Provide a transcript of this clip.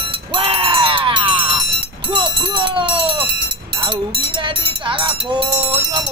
Kuo kuo. Augire ndikaga kũnyua.